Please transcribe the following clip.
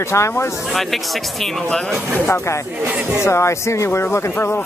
Your time was? I think 16:11. Okay. So I assume you were looking for a little